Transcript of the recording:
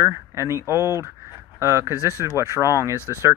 And the old, because this is what's wrong, is the circuit.